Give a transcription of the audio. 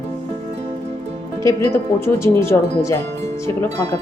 টেবিলে তো প্রচুর জিনিস জড়ো হয়ে যায়, সেগুলো ফাঁকা।